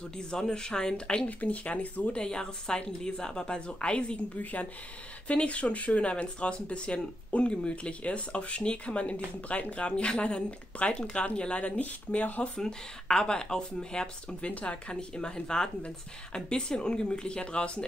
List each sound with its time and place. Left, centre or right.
0.3 s speech: centre; by 2.2 s left
2.2 s a woman's voice: centre
4.4 s speech: left
11.8 s speech: left
12.5 s a woman's voice: centre